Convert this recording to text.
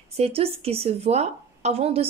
C'est tout ce qui se voit avant de.